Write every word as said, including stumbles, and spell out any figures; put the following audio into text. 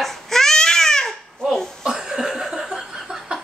Oh.